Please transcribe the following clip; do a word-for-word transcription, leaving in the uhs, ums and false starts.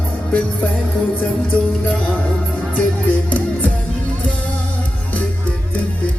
เป็นแฟนของฉันจงได้ จะเก็บจันทรา จะเก็บจะเก็บ